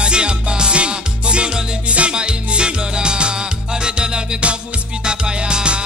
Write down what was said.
Siapa? Koboro libi dapa ini flora. Original mi kung fu spita fire.